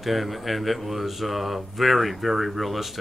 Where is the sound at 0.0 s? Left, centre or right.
Centre.